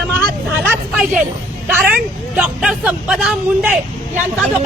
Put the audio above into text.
हा झालाच पाहिजे, कारण डॉक्टर संपदा मुंडे यांचा जो